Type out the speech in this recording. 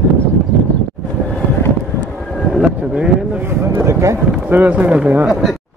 लक्षात आहे ना? काय? सगळं सांगायचं हा.